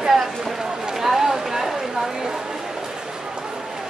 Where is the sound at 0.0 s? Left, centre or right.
Centre.